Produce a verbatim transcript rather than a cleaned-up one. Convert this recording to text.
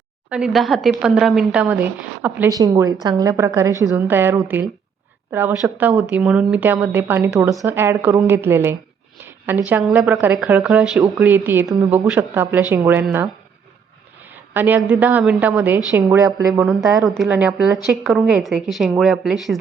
आणि दहा ते पंधरा मिनटामध्ये आपले शेंगुळे चांगल्या प्रकारे शिजून तयार होतील. तर आवश्यकता होती म्हणून मी त्यामध्ये पाणी थोडंसं ॲड करून घेतलेलं आहे आणि चांगल्या प्रकारे खळखळ अशी उकळी येते, तुम्ही बघू शकता आपल्या शेंगुळ्यांना. आणि अगदी दहा मिनटामध्ये शेंगुळे आपले बनून तयार होतील आणि आपल्याला चेक करून घ्यायचं आहे की शेंगुळे आपले शिजले.